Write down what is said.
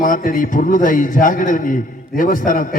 ಮಾತಾಡಿ ಈ ಪುರ್ಲುದ ಈ ಜಾಗಡ ಒಂಜಿ ದೇವಸ್ಥಾನ.